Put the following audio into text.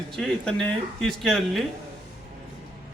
ఇతన్ని తీసుకెళ్ళి.